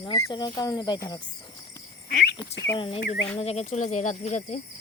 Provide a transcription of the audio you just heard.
নড়াচড়ার কারণে বাইধা রাখছে, কিচ্ছু করার নেই। যদি অন্য জায়গায় চলে যায় রাত বিরাতে।